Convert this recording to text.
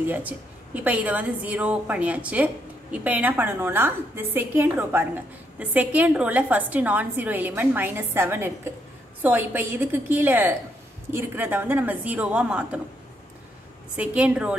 எழுதியாச்சு. இப்போ இதை வந்து ஜீரோ பண்ணியாச்சு. இப்போ என்ன பண்ணணும்னா, இந்த செகண்ட் ரோ பாருங்கள். இந்த செகண்ட் ரோவில் ஃபஸ்ட்டு நான் zero element -7 இருக்குது. ஸோ இப்போ இதுக்கு கீழே இருக்கிறத வந்து நம்ம ஜீரோவாக மாற்றணும். செகண்ட் ரோவில்.